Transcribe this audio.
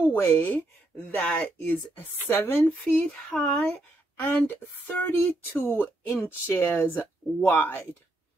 That is 7 feet high and 32 inches wide.